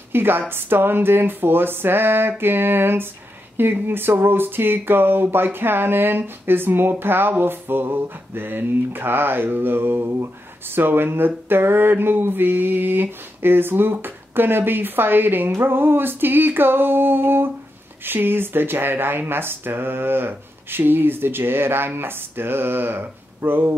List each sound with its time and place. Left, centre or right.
0.1 s speech: right